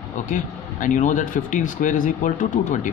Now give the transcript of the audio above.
Okay, and you know that 15 square is equal to 224.